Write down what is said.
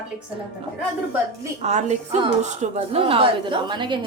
Horlicks ಎಲ್ಲ ತರ್ತೀರಾ, ಅದ್ರ ಬದ್ಲಿ. ಹಾರ್ಲಿಕ್ಸ್, ಬೂಸ್ಟ್ ಬದಲು ನಾವು ಇದನ್ನ ಮನೆಗೆ.